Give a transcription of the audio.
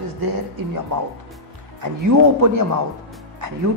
Is there in your mouth, and you open your mouth and you